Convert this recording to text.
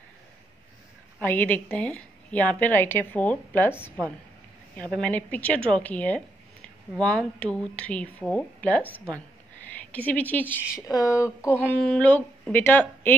आइए देखते हैं। यहाँ पे राइट है 4 + 1। यहाँ पे मैंने पिक्चर ड्रॉ की है 1 2 3 4 + 1। किसी भी चीज़ को हम लोग बेटा एक।